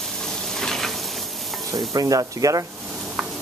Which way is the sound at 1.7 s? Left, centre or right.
Right.